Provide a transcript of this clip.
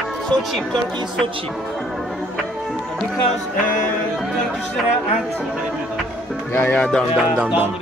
So cheap. Turkey is so cheap. Because Turkish lira and Yeah, down, down, down, down.